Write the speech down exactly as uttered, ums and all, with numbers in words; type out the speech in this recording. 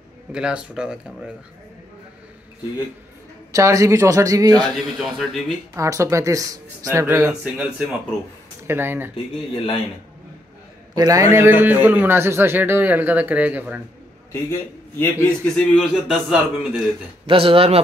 गिलास टूटा हुआ कैमरे का। ठीक है। चार जी बी चौंसठ जी बी। चार जी बी चौंसठ जी बी। आठ सौ पैंतीस Snapdragon single SIM approve. ये लाइन है। ठीक है, ये लाइन है। ये लाइन है, बिल्कुल मुनासिब सा शेड है और ये हल्का सा क्रैक है फ्रंट। ठीक है, ये पीस किसी भी यूज के दस हजार रुपये में दे देते हैं। दस हजार में।